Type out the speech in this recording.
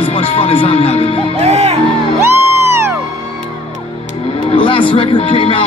As much fun as I'm having. The last record came out.